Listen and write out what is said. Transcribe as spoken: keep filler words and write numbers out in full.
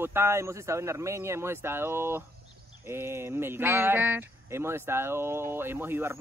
Bogotá, hemos estado en Armenia, hemos estado en Melgar, Melgar. Hemos estado, hemos ido a